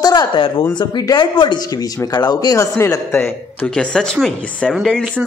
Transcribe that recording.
उतर आता है और वो उन सबकी डेड बॉडीज के बीच में खड़ा होकर हंसने लगता है। तो क्या सच में ये 7 डेडली।